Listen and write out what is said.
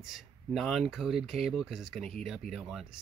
Non-coated cable because it's going to heat up. You don't want it to